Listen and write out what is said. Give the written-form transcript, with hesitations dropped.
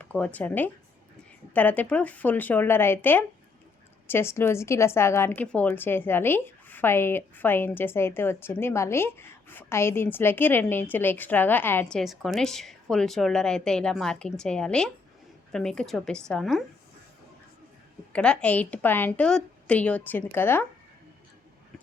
కలుపుకోవచ్చండి. తర్వాత ఇప్పుడు full shoulder అయితే చెస్ట్ లూజ్కి ఇలా సగానికి ఫోల్డ్ చేసేయాలి. 5 ఇంచెస్ అయితే వచ్చింది. మళ్ళీ 5 ఇంచులకి 2 ఇంచులు ఎక్స్ట్రాగా యాడ్ చేసుకొని ఫుల్ షోల్డర్ అయితే ఇలా మార్కింగ్ చేయాలి. ఇప్పుడు మీకు చూపిస్తాను. ఇక్కడ 8.3 వచ్చింది కదా.